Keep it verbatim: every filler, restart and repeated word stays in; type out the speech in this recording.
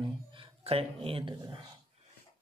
Kayak itu.